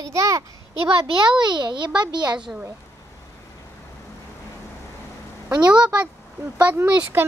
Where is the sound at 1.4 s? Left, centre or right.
Right.